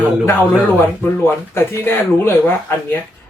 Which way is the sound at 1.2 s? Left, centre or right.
Left.